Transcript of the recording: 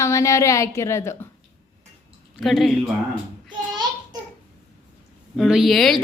ಮನೆಯವರೇ ಹಾಕಿರೋದು. ಕೊಡ್ರಿ. ಇಲ್ವಾ? ನೋಡು, ಹೇಳ್.